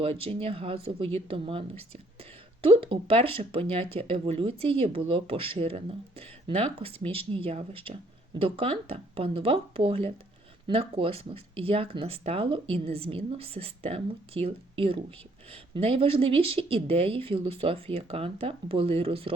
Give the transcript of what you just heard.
Газової туманності. Тут уперше поняття еволюції було поширено на космічні явища. До Канта панував погляд на космос як на сталу і незмінну систему тіл і рухів. Найважливіші ідеї філософії Канта були розроблені.